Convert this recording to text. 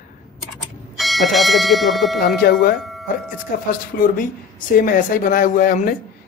50 गज के प्लॉट को प्लान किया हुआ है और इसका फर्स्ट फ्लोर भी सेम ऐसा ही बनाया हुआ है हमने।